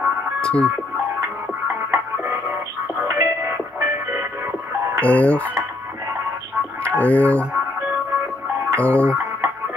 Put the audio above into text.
T F L O.